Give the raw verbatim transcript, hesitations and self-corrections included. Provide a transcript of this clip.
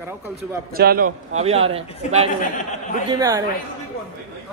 कराओ कल सुबह आपका। चलो अभी आ रहे हैं, बैग में डिग्गी में आ रहे हैं।